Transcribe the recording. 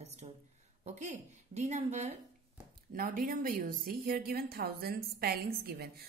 Understood. Okay, D number. Now D number you see here given 1000 spellings given.